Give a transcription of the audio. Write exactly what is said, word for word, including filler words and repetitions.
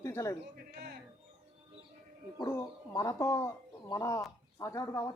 గుర్తించలేదు. ఇప్పుడు మనతో మన సహచరుడు కావచ్చు.